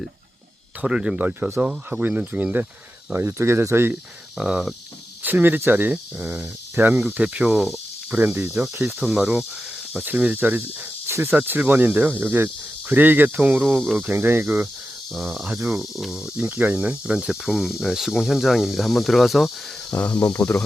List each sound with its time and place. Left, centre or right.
0.8 s cricket: centre
1.3 s speech: right
1.6 s speech: centre
3.1 s speech: right
4.4 s cricket: centre
5.2 s speech: right
6.7 s cricket: right
8.1 s speech: right
9.0 s cricket: centre
9.9 s speech: right
15.1 s speech: centre
19.9 s speech: left